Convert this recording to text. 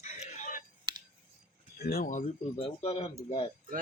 એટલે હું આ વિપુલભાઈ ઉતારે ને તો ગાય.